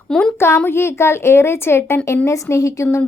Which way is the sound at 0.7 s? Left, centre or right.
Left.